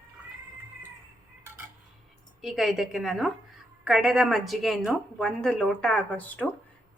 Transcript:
ಈಗ ಇದಕ್ಕೆ ನಾನು ಕಡೆದ ಮಜ್ಜಿಗೆಯನ್ನು ಒಂದು ಲೋಟ ಆಗೋಷ್ಟು.